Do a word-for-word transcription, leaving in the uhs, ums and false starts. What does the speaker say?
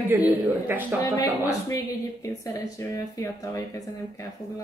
Gyönyörű testalkata van. Meg most még egyébként szerencsére olyan fiatal vagyok, ezzel nem kell foglalkozni.